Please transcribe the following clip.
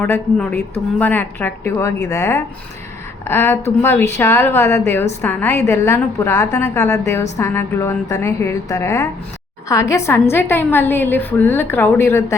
ನೋಡೋಕೆ ನೋಡಿ ತುಂಬಾ ಅಟ್ರಾಕ್ಟಿವ್ ಆಗಿದೆ. ತುಂಬ ವಿಶಾಲವಾದ ದೇವಸ್ಥಾನ ಇದೆಲ್ಲಾನು. ಪುರಾತನ ಕಾಲದ ದೇವಸ್ಥಾನಗಳು ಅಂತಲೇ ಹೇಳ್ತಾರೆ. ಹಾಗೆ ಸಂಜೆ ಟೈಮಲ್ಲಿ ಇಲ್ಲಿ ಫುಲ್ ಕ್ರೌಡ್ ಇರುತ್ತೆ.